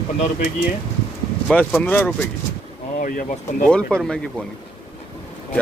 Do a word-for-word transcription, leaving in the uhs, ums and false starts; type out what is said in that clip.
पंद्रह रुपए की है। बस पंद्रह रुपए की। हाँ भैया बस पंद्रह। गोल फर्म है की पोनी?